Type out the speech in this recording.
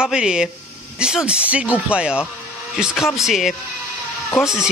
Come in here. This one's single player. Just comes here, crosses here.